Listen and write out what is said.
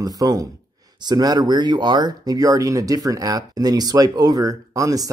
The phone. So no matter where you are, maybe you're already in a different app, and then you swipe over on this.